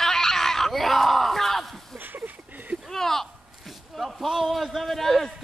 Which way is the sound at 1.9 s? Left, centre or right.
Right.